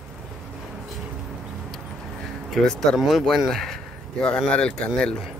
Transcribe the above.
Que va a estar muy buena, que va a ganar el Canelo.